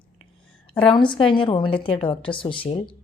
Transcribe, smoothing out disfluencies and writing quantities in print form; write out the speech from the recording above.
Rounds കഴിഞ്ഞ് റൂമിലെത്തിയ doctor Sushil.